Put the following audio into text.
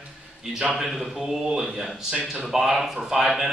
You jump into the pool and you sink to the bottom for 5 minutes.